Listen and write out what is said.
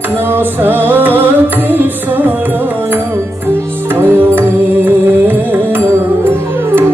ন সখী।